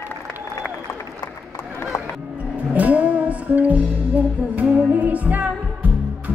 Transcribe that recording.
It was great at the very start.